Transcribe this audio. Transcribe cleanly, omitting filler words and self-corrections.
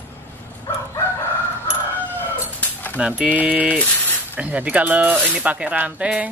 Nanti jadi kalau ini pakai rantai,